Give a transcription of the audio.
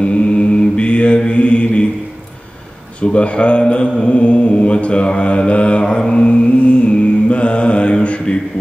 بيمينه سبحانه وتعالى عما يشركون.